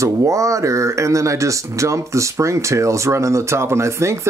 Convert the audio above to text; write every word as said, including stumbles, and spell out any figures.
Of water, and then I just dump the springtails right on the top, and I think